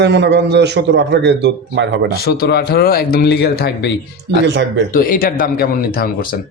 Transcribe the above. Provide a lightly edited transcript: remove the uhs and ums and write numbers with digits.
মনে করেন যে 17-18 কেজি দুধ মার হবে না। 17-18 একদম লিগেল থাকবেই। লিগেল থাকবে। তো এটার দাম কেমন নির্ধারণ করছেন?